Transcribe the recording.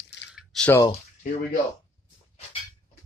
So here we go.